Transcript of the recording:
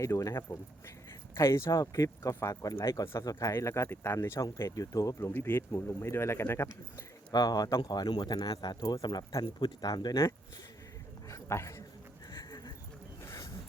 ให้ดูนะครับผม ใครชอบคลิปก็ฝากกดไลค์กด Subscribe แล้วก็ติดตามในช่องเพจ YouTube หลวงพี่พีทหมูลุมให้ด้วยแล้วกันนะครับ ก็ต้องขออนุโมทนาสาธุสำหรับท่านผู้ติดตามด้วยนะ ไป